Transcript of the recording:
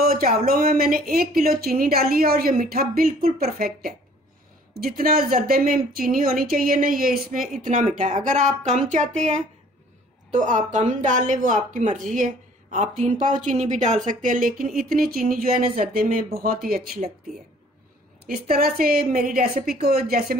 चावलों में मैंने 1 किलो चीनी डाली है और ये मीठा बिल्कुल परफेक्ट है। जितना जर्दे में चीनी होनी चाहिए ना, ये इसमें इतना मीठा है। अगर आप कम चाहते हैं तो आप कम डाल लें, वो आपकी मर्जी है। आप 3 पाव चीनी भी डाल सकते हैं, लेकिन इतनी चीनी जो है ना जर्दे में बहुत ही अच्छी लगती है। इस तरह से मेरी रेसिपी को जैसे।